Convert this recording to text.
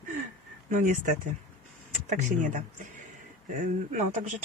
No niestety. Tak się nie da. No, także.